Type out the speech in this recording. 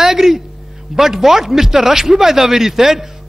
I agree. But what Mr. Rashmibhai Zaveri said,